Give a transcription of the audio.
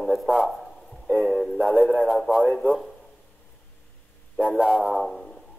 Donde está la letra del alfabeto, que es la.